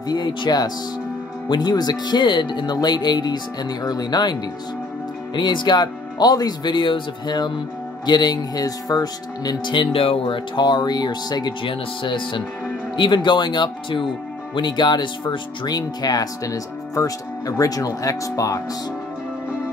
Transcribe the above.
VHS when he was a kid in the late 80s and the early 90s. And he's got all these videos of him getting his first Nintendo or Atari or Sega Genesis, and even going up to when he got his first Dreamcast and his first original Xbox.